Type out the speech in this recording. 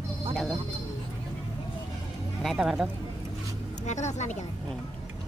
डाल दो, रायता भर दो। रायता मसला नहीं क्या है।